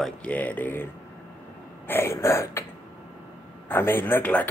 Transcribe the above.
Like, yeah, dude. Hey, look. I may look like